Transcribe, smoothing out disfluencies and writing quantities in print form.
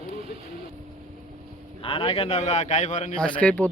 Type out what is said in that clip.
আজকে।